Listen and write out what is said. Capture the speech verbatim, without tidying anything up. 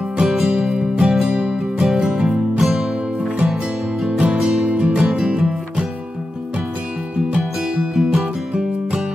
(no speech)